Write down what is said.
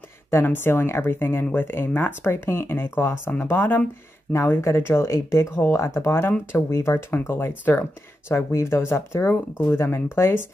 Then I'm sealing everything in with a matte spray paint and a gloss on the bottom. Now we've got to drill a big hole at the bottom to weave our twinkle lights through. So I weave those up through, glue them in place.